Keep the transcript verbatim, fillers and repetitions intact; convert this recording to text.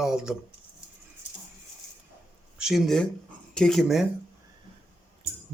Aldım. Şimdi kekimi.